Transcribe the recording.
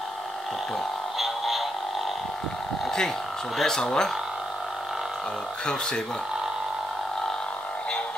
Purple. Okay, so that's our curved saber.